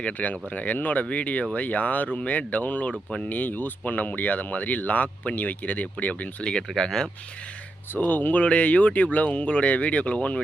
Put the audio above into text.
கேட்டிருக்காங்க பாருங்கள். என்னோடய வீடியோவை யாருமே டவுன்லோடு பண்ணி யூஸ் பண்ண முடியாத மாதிரி லாக் பண்ணி வைக்கிறது எப்படி அப்படின்னு சொல்லி கேட்டிருக்காங்க. ஸோ உங்களுடைய யூடியூப்பில் உங்களுடைய வீடியோக்களை ஓன்.